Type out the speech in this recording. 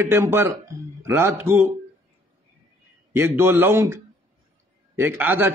Time पर रात को एक दो लौंग, एक आधा।